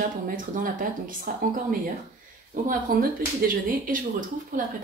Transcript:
Pour mettre dans la pâte, donc il sera encore meilleur. Donc on va prendre notre petit déjeuner et je vous retrouve pour la préparation.